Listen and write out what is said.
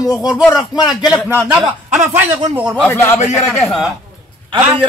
Mɔgɔkɔrɔbaw la kuma na gɛlɛ kunna n'a ma a ma fɔ a ɲɛ ko ni mɔgɔkɔrɔbaw bɛ. A filɛ, a bɛ yɛrɛkɛ han. A bɛ.